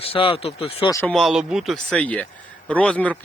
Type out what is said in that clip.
Тобто все, що мало бути, все є. Розмір.